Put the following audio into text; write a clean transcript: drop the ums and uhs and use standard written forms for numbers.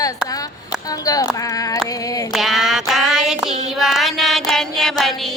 સત્સંગ મારે. ત્યાં કાંઈ જીવન ધન્ય બની.